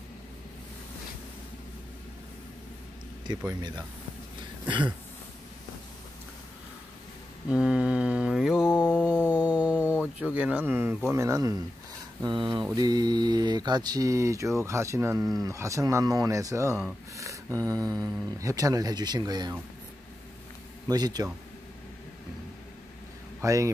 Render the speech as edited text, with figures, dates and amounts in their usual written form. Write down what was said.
뒤 보입니다. 요쪽에는 보면은 우리 같이 쭉 하시는 화성난농원에서 협찬을 해 주신 거예요. 멋있죠? 화행이.